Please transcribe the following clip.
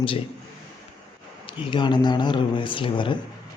ചെയ്യും. ഈ കാണുന്നതാണ് റിവേഴ്സ് ലിവർ.